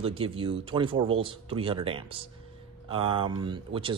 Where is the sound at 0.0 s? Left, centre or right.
Centre.